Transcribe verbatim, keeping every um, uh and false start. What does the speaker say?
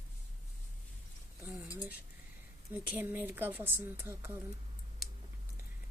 Tamamdır. Mükemmel kafasını takalım.